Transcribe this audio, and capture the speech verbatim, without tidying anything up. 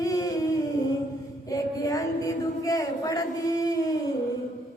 एकी अंती दुःखे पडती.